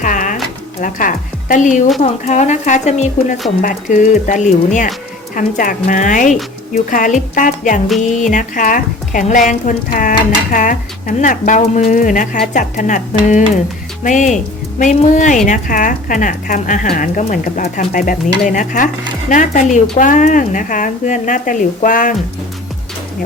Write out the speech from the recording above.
ค่ะแล้วค่ะตะหลิวของเขานะคะจะมีคุณสมบัติคือตะหลิวเนี่ยทำจากไม้ยูคาลิปตัสอย่างดีนะคะ แข็งแรงทนทานนะคะ น้ำหนักเบามือนะคะ จับถนัดมือไม่เมื่อยนะคะ ขณะทำอาหารก็เหมือนกับเราทำไปแบบนี้เลยนะคะ หน้าตะหลิวกว้างนะคะ เพื่อนหน้าตะหลิวกว้าง